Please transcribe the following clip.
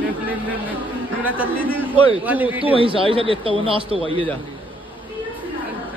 ओए तू वहीं से ऐसा लेता वो नाश्ता हुआ ये जा।